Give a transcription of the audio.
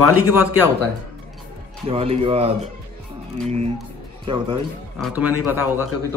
दिवाली के बाद क्या होता है? दिवाली के बाद क्या होता है भाई? हाँ, तुम्हें नहीं पता होगा क्योंकि।